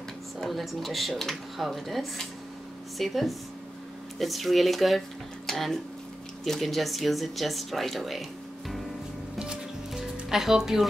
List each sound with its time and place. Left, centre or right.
0.4 s speech: centre
9.4 s music: centre